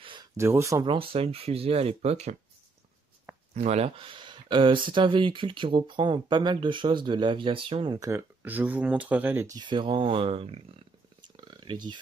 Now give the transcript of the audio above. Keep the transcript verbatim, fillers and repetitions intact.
Des ressemblances à une fusée à l'époque. Voilà. Euh, c'est un véhicule qui reprend pas mal de choses de l'aviation, donc euh, je vous montrerai les différents, euh, les différents.